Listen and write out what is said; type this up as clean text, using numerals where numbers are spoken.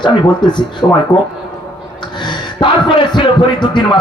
আমি বলতেছি, সময় কম। তারপরে ছিল ফরিদউদ্দিন।